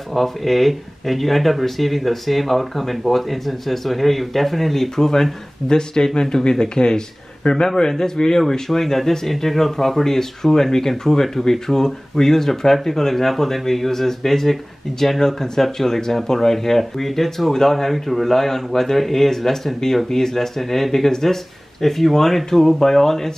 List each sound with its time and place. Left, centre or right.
0.1 s speech: centre